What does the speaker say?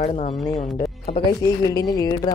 നന്ദിയുണ്ട്. അപ്പോൾ ഗൈസ്, ഈ ഗിൽഡിന്റെ ലീഡർ.